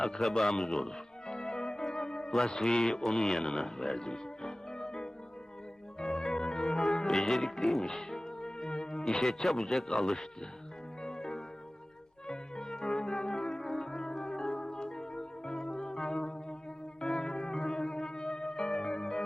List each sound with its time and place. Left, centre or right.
0.4 s a man's voice: centre
0.7 s music: centre
2.9 s a man's voice: centre
3.2 s a man's voice: centre
3.8 s music: centre
7.6 s speech: centre
11.0 s music: centre